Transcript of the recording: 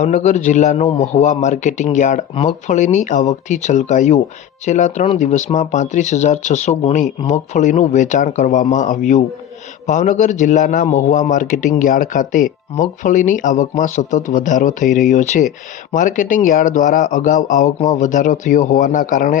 ભાવનગર જિલ્લાનું Mahuva marketing yard મગફળીની આવકથી છલકાયું. છેલ્લા 3 દિવસમાં 35,600 ગુણી મગફળીનું વેચાણ કરવામાં આવ્યું. ભાવનગર જિલ્લાના મહુવા માર્કેટિંગ યાર્ડ ખાતે મગફળીની આવકમાં સતત વધારો થઈ રહ્યો છે. માર્કેટિંગ યાર્ડ દ્વારા અગાઉ આવકમાં વધારો થયો હોવાના કારણે.